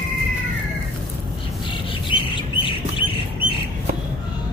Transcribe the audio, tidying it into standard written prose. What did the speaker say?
(no speech)